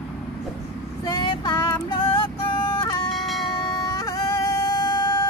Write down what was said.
Se faam lov gorx haaix,